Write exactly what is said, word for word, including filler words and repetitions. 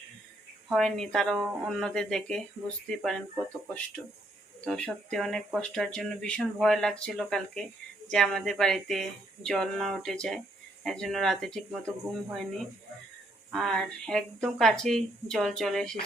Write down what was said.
হয়নি, তারাও অন্যদের দেখে বুঝতেই পারেন কত কষ্ট। তো সত্যি অনেক কষ্টের জন্য ভীষণ ভয় লাগছিল কালকে যে আমাদের বাড়িতে জল না উঠে যায়, এর জন্য রাতে ঠিক মতো ঘুম হয়নি। আর একদম কাছেই জল চলে এসেছে।